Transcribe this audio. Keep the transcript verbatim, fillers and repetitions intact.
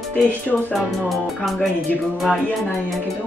で、市長さんの考えに自分は嫌なんやけど。